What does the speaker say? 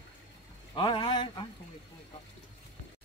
Ơi, không nghịch, không nghịch con.